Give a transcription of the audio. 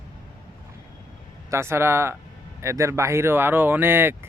তাছাড়া এদের বাহিরেও আরও অনেক।